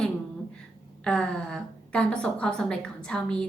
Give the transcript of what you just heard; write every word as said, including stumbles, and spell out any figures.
แห่ง การประสบความสำเร็จของชาวมีน